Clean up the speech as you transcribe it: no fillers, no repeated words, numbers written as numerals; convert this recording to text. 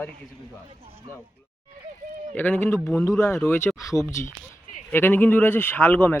এখানে কিন্তু বন্ধুরা রয়েছে সবজি, এখানে কিন্তু রয়েছে শালগম।